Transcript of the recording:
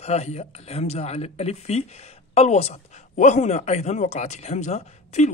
ها هي الهمزة على الألف في الوسط، وهنا أيضا وقعت الهمزة في.